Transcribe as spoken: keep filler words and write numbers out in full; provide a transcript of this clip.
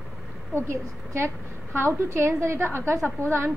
Okay, check how to change the data. Agar suppose I am